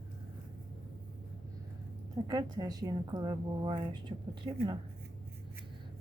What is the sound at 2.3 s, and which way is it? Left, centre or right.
A woman's voice, centre.